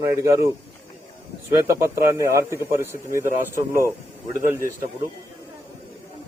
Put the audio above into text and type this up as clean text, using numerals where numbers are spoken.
నాయుడు గారు శ్వేతపత్రాన్ని ఆర్థిక పరిస్థితి మీద రాష్ట్రంలో విడుదల చేసినప్పుడు.